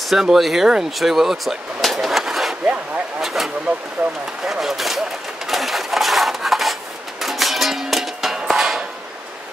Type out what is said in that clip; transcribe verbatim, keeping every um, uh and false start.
Assemble it here and show you what it looks like. Yeah, I, I can remote control my camera with myself.